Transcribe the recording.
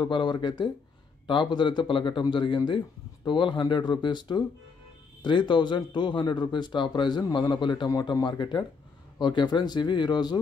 రూపాయల వరకు అయితే టాప్ ధర అయితే పలకటం జరిగింది. 1200 rupees to 3200 rupees top price in Madanapalle tomato market yard. Okay friends, ఇవి ఈరోజు.